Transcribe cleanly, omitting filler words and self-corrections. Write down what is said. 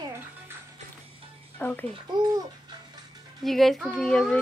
Okay. Ooh. You guys can see a